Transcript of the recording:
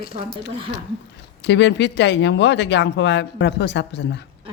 ถอนใจบ่ถาม สิเป็นพิษใจอิหยังบ่จักอย่างเพราะว่ารับโทรศัพท์ว่าซั่นว่า